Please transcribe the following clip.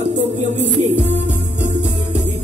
โตเกียวมิวสิก